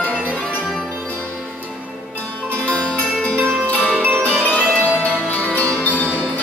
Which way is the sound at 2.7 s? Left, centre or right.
Left.